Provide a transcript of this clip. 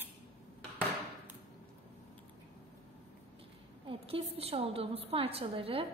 Evet, kesmiş olduğumuz parçaları